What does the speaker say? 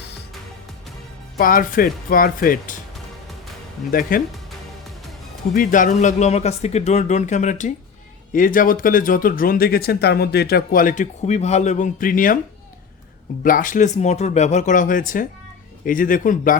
Perfect, perfect. দেখেন, খুবই দারুণ লাগলো আমার কাছ থেকে ড্রোন ক্যামেরাটি। এ যাবৎকালে যত ড্রোন দেখেছেন তার মধ্যে এটা কোয়ালিটি খুবই ভালো এবং premium. Brushless motor ব্যবহার করা হয়েছে। এই যে দেখুন, ব্লাশ।